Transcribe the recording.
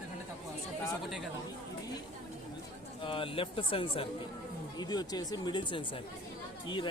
కంటే తక్కువ సర్ఫేస్ ఒకటే కదా. ఇది లెఫ్ట్ సెన్సార్కి, ఇది వచ్చేసి మిడిల్ సెన్సార్కి. ఈ.